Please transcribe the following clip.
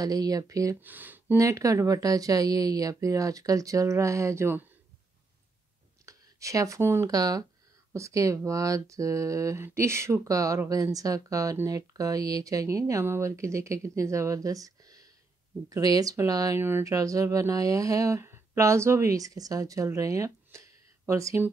या फिर नेट का दुपट्टा चाहिए, या फिर आजकल चल रहा है जो शेफून का, उसके बाद टिश्यू का और ऑर्गेन्जा का, नेट का ये चाहिए। जामा वर्क की देखें कितनी ज़बरदस्त ग्रेस वाला इन्होंने ट्राउज़र बनाया है और प्लाजो भी इसके साथ चल रहे हैं और सिंपल।